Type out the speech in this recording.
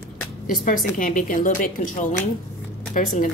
This person can be a little bit controlling. Person can